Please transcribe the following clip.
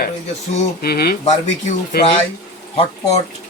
এই যে soup, barbecue, fry, hotpot.